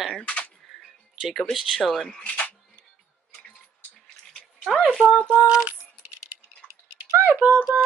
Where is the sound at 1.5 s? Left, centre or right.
Centre.